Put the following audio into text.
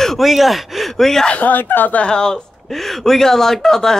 We got locked out the house. We got locked out the